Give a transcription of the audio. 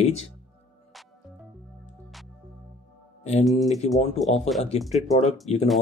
And if you want to offer a gifted product, you can